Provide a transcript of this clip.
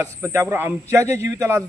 पण त्याबरोबर आमच्या ज्या जीविताला आज.